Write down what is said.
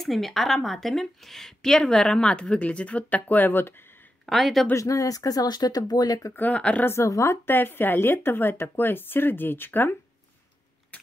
Ароматами. Первый аромат выглядит вот такое вот. А я бы я сказала, что это более как розоватое, фиолетовое такое сердечко.